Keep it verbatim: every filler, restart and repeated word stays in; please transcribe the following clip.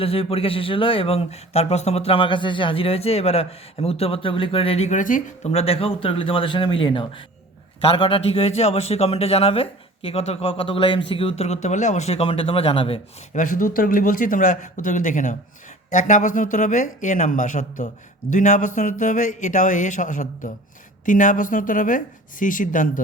Philosophy পরীক্ষা শেষ হলো এবং তার প্রশ্নপত্র আমার কাছে এসে হাজির হয়েছে। এবার আমি উত্তরপত্রগুলি করে রেডি করেছি, তোমরা দেখো, উত্তরগুলি তোমাদের সঙ্গে মিলিয়ে নাও। কার কটা ঠিক হয়েছে অবশ্যই কমেন্টে জানাবে। কে কত কতগুলো এমসিকিউ উত্তর করতে পারলে অবশ্যই কমেন্টে তোমরা জানাবে। এবার শুধু উত্তরগুলি বলছি, তোমরা উত্তরগুলি দেখে নাও। এক নম্বর প্রশ্নের উত্তর হবে এ নাম্বার সত্য। দুই নম্বর প্রশ্নের উত্তর হবে এটাও এ সত্য। তিন নম্বর প্রশ্নের উত্তর হবে সি সিদ্ধান্ত।